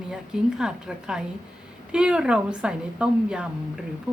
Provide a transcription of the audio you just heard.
นี้ขิงข่าตะไคร้ที่เราใส่ในต้มยำหรือพ